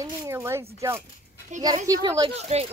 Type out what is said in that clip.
Your legs jump. You gotta keep your legs straight.